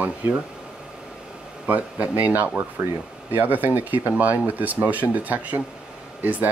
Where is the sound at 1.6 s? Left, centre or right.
Right.